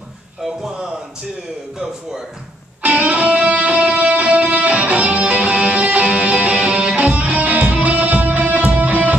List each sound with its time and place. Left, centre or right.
0.4 s speech: centre
2.8 s music: right